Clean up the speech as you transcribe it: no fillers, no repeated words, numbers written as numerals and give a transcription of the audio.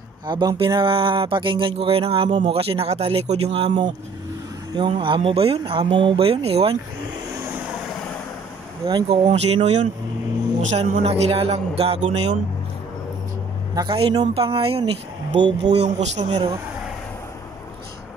Habang pinapakinggan ko kayo ng amo mo kasi nakatalikod yung amo. Yung amo ba yun? Amo mo ba yun? Ewan. Ewan ko kung sino yun. Kung saan mo nakilalang gago na yun. Nakainom pa nga yun eh. Bobo yung customer ko.